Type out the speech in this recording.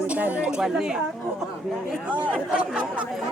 Tayo, kuwan.